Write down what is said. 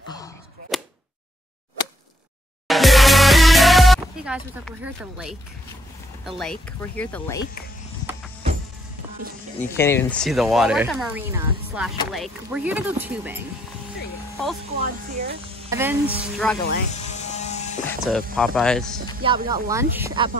Hey guys, what's up? We're here at the lake. The lake. We're here at the lake. You can't even see the water. We're at the marina slash lake. We're here to go tubing. Whole squad's here. Evan's struggling. To Popeyes. Yeah, we got lunch at